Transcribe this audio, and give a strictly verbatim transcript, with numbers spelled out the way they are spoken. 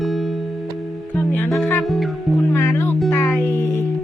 ข้าวเหนียวนะครับ คุณหมาโรคไต